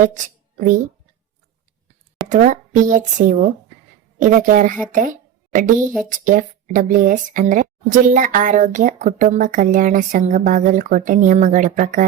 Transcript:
HV ಅಥವಾ PHCO. ಇದಕ್ಕೆ ಅರ್ಹತೆ DHFWS, ಅಂದರೆ ಜಿಲ್ಲಾ ಆರೋಗ್ಯ ಕುಟುಂಬ ಕಲ್ಯಾಣ ಸಂಘ, ಬಾಗಲಕೋಟೆ ನಿಯಮಗಳ ಪ್ರಕಾರ.